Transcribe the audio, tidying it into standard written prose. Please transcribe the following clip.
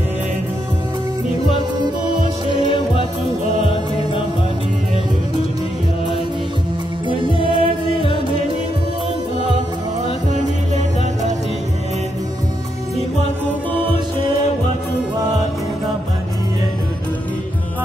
Yenu, niwakumbushe watu wake thamani yenu duniani. Mwenyezi ameniumba akanileta kati yenu, niwakumbushe watu wake thamani yenu duniani.